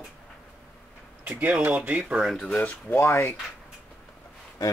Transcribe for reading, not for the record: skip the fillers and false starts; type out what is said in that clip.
To get a little deeper into this, why, and